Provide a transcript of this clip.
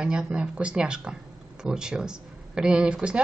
Понятная вкусняшка получилась. Вернее, не вкусняшка.